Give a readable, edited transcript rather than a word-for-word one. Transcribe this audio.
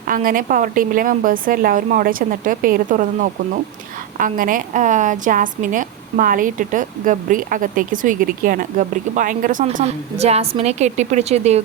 അങ്ങനെ പവർ ടീമിലെ മെമ്പേഴ്സ് എല്ലാവരും അവിടെ ചെന്നിട്ട് പേര് തുറന്ന് നോക്കുന്നു. അങ്ങനെ ജാസ്മിന് മാലയിട്ടിട്ട് ഗബ്രി അകത്തേക്ക് സ്വീകരിക്കുകയാണ്. ഗബ്രിക്ക് ഭയങ്കര സന്തോഷം. ജാസ്മിനെ കെട്ടിപ്പിടിച്ച്.